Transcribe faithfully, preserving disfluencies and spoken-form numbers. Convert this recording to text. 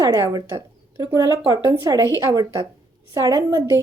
साड्या आवडतात, तर कुणाला कॉटन साड्याही आवडतात. साड्यांमध्ये.